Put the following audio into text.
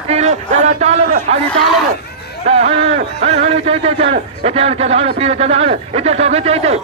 پير ڏاڏا طالب حاجي طالب ته هڻ هڻ هڻ هتي هتي هتي هڻ هتي هڻ چئي هڻ پير چئي هڻ هتي ٺوڪ هتي هتي.